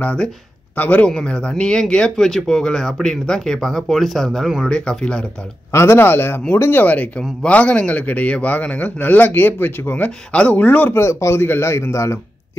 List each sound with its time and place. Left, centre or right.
0.0 s speech: left
0.7 s a man's voice: left
1.0 s speech: centre
4.6 s speech: centre
5.7 s speech: left
6.8 s a man's voice: left
10.3 s speech: left
10.6 s a man's voice: left
10.9 s speech: left
11.4 s a man's voice: left